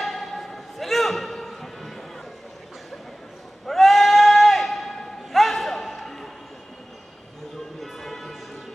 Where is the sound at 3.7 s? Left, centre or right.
Centre.